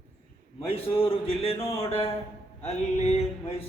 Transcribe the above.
ಮೈಸೂರು ಜಿಲ್ಲೆ ನೋಡ, ಅಲ್ಲಿ ಮೈಸೂರು.